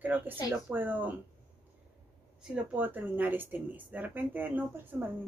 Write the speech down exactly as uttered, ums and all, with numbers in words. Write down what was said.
Creo que sí lo puedo, sí lo puedo terminar este mes. De repente no para San Valentín.